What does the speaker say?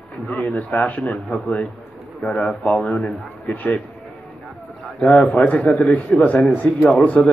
Continue in this fashion and hopefully go to Falun in good shape. Ja, er freut sich natürlich über seinen Sieg. Ja, also.